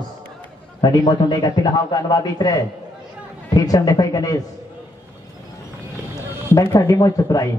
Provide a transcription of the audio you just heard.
ᱟᱹᱰᱤ ᱢᱚᱡᱽ ᱚᱸᱰᱮ ᱜᱟᱛᱮ ᱞᱟᱦᱟᱣ ᱠᱟᱜ ᱱᱚᱣᱟ ᱵᱤᱪ ᱨᱮ। फिर से ᱚᱸᱰᱮ ᱠᱷᱚᱡ ᱜᱚᱱᱮᱥ, ᱢᱮᱱᱠᱷᱟᱱ ᱟᱹᱰᱤ ᱢᱚᱡᱽ ᱪᱟᱛᱩᱨᱟᱭ।